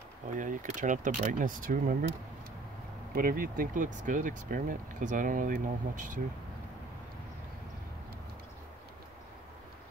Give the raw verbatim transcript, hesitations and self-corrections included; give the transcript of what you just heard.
Oh yeah, you could turn up the brightness too, remember? Whatever you think looks good, experiment, because I don't really know much too.